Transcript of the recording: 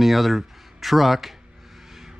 Any other truck.